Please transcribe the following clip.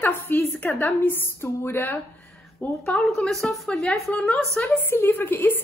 Metafísica da Mistura. O Paulo começou a folhear e falou: nossa, olha esse livro aqui.